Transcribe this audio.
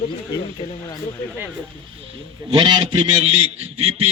Warad premier league VP.